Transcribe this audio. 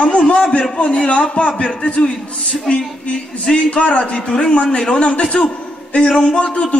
Amu ma ber pawh ni la pa ber te chu i zing kara ti turing man nei lo nang te chu ei rong bol tu.